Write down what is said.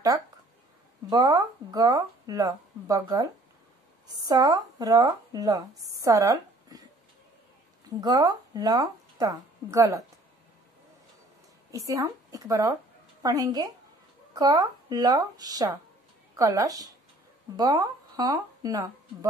टक, ब ग ल बगल, स र ल सरल, ग ल त गलत। इसे हम एक बार और पढ़ेंगे। क ल श कलश, ब ह न।